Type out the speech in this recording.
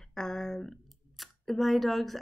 My dogs